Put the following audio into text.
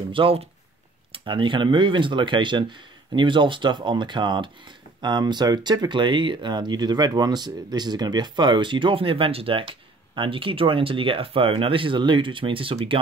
Resolved. And then you kind of move into the location and you resolve stuff on the card. So typically, you do the red ones. This is going to be a foe. So you draw from the adventure deck and you keep drawing until you get a foe. Now this is a loot, which means this will be